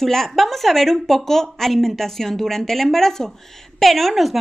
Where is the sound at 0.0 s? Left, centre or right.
Centre.